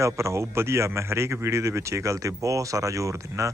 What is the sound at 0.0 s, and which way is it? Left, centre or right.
Speech, right.